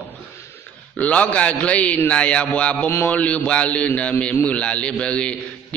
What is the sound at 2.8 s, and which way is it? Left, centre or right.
Speech, left.